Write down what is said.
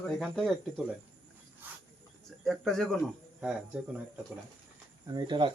এখান থেকে একটি তোলেন। একটা যে কোনো? হ্যাঁ, যে কোনো একটা তোলেন। আমি এটা রাখ।